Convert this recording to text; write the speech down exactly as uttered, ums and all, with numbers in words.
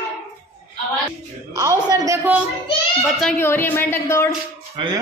आओ सर देखो बच्चों की हो रही है मेंढक दौड़।